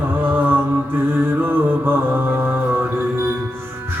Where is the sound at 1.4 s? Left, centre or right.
Right.